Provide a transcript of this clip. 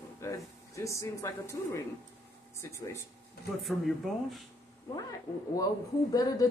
That just seems like a tutoring situation. But from your boss? Right. Well, who better to